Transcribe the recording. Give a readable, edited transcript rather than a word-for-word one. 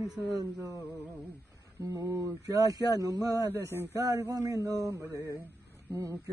Muchacha, nomás les encargo mi nombre.